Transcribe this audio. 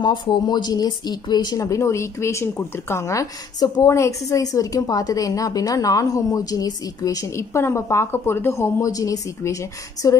Of homogeneous equation அப்படின்னு ஒரு equation கொடுத்துருக்காங்க. ஸோ போன எக்ஸசைஸ் வரைக்கும் பார்த்தது என்ன அப்படின்னா நான் ஹோமோஜீனியஸ் ஈக்குவேஷன். இப்போ நம்ம பார்க்க போகிறது homogeneous equation. So